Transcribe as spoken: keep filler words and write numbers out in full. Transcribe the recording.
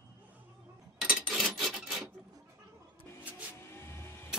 (no speech)